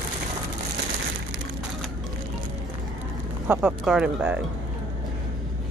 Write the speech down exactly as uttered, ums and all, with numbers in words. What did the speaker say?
Pop-up garden bag.